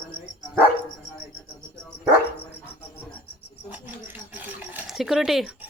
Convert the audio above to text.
Security.